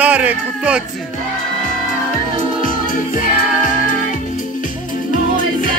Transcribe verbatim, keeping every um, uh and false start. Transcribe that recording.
Tare cu toții!